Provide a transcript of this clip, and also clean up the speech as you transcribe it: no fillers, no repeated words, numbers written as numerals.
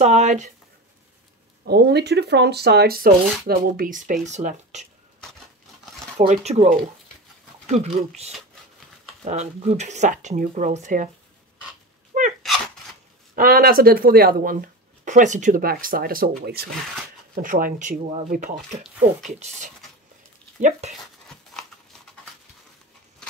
Side, only to the front side, so there will be space left for it to grow. Good roots and good fat new growth here. And as I did for the other one, press it to the back side as always when I'm trying to repot orchids. Yep.